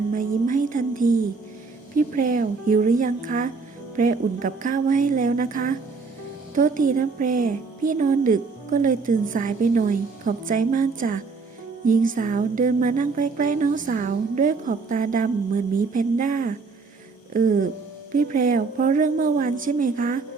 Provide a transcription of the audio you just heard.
มายิ้มให้ทันที พี่แพรวหิวหรือยังคะ แพรอุ่นกับข้าวไว้ให้แล้วนะคะ โทษทีนะแพร พี่นอนดึกก็เลยตื่นสายไปหน่อย ขอบใจมากจ้ะ หญิงสาวเดินมานั่งใกล้ๆน้องสาวด้วยขอบตาดำเหมือนหมีแพนด้า เออ พี่แพรวเพราะเรื่องเมื่อวานใช่ไหมคะ